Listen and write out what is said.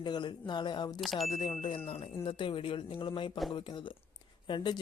ജില്ലകളിൽ നാളെ അവധി സാധ്യതയുണ്ട് എന്നാണ് ഇന്നത്തെ വീഡിയോയിൽ നിങ്ങളുമായി പങ്കുവെക്കുന്നത്. രണ്ട്.